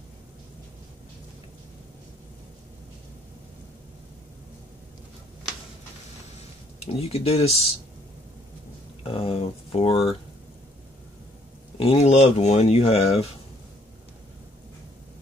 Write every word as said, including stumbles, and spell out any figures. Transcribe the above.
And you could do this uh, for any loved one you have.